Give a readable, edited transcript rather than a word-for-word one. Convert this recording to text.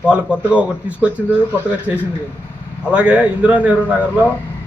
వాళ్ళు కొత్తగా ఒకటి తీసుకొచ్చింది లేదు, కొత్తగా చేసింది లేదు. అలాగే ఇందిరా నెహ్రూ నగర్లో